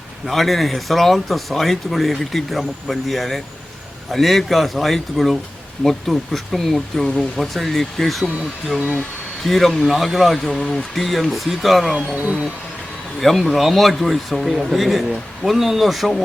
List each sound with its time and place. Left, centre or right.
0.3 s speech: centre
12.1 s speech: right
13.1 s speech: centre